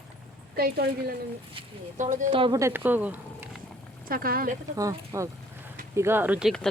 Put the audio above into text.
ಕೈ ತೊಳೆದಿಲ್ಲ ನಾನು. ತೊಳ್ಬಿಟ್ಟು ಎತ್ಕೋಗು. ಸಾಕಾ? ಹಾಂ, ಹೋಗು. ಈಗ ರುಚಿಗೆ.